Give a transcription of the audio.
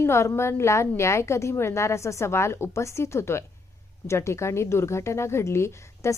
नॉर्मनला न्याय कधी मिळणार असा सवाल उपस्थित होतोय. ज्या ठिकाणी दुर्घटना घडली त्या.